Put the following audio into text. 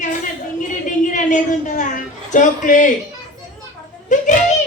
ఏమన్నా డింగిరి డింగిరి అనేది ఉంటుందా? చాక్లెట్.